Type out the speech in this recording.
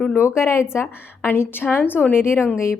Low करायचा आणि छान सोनेरी रंग.